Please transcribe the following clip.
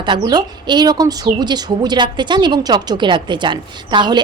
পাতাগুলো এই রকম সবুজে সবুজ রাখতে চান এবং চকচকে রাখতে চান, তাহলে।